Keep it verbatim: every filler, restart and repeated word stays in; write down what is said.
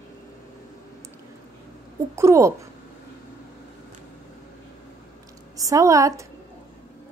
Укроп. Салат.